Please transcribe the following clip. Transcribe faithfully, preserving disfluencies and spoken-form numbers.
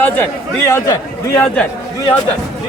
হাজার দুই হাজার দুই হাজার দুই হাজার।